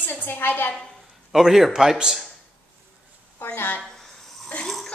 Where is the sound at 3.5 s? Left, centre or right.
Left.